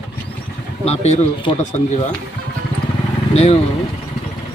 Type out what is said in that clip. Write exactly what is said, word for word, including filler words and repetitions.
నా పేరు కోట సంజీవ. నేను.